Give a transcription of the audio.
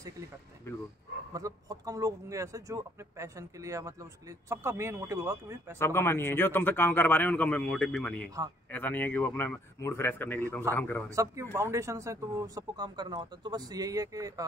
के लिए करते हैं। बिल्कुल। मतलब बहुत कम लोग होंगे ऐसे जो अपने पैशन के लिए या मतलब उसके लिए, सबका मेन मोटिव होगा कि मुझे पैसा सबका मनी है, जो तुमसे काम करवा रहे हैं उनका मोटिव भी मनी है। हाँ। ऐसा नहीं है कि वो अपना मूड फ्रेश करने के लिए तुमसे काम करवा रहे हैं। सबकी बाउंडेशन है तो वो सबको काम करना होता है। तो बस यही है कि।